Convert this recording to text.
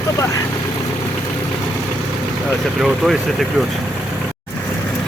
Опа. Зараз я приготую святий ключ.